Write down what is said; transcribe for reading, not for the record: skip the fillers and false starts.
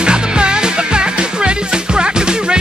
Now the man at the back is ready to crack as he.